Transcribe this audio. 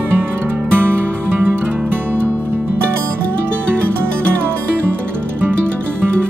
(no speech)